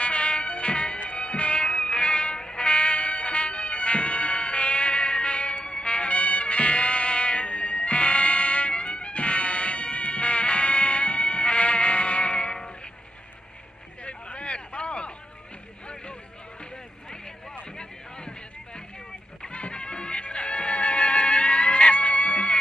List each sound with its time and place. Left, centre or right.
0.0 s music: left
14.0 s a sound: left
19.5 s music: left